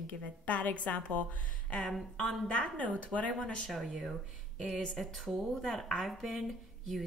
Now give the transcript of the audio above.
Give a bad example. On that note, what I want to show you is a tool that I've been using.